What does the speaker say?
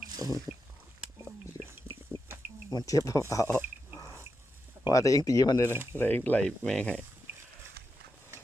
มันเจ็บเปล่าๆ ว่าแต่เองตีมันเลยนะแต่เองไหลแมงให้